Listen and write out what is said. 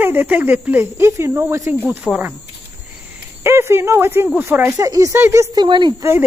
They take the play. If you know wetin good for am, if you know wetin good for am, he say this thing when he take.